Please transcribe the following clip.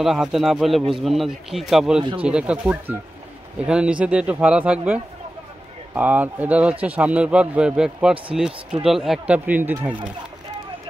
হাতে না পাইলে বুঝবেন না যে কী কাপড়ে দিচ্ছে। এটা একটা কুর্তি, এখানে নিচে দিয়ে একটু ফাড়া থাকবে। আর এটার হচ্ছে সামনের part, back part, sleeves total একটা প্রিন্টই থাকবে।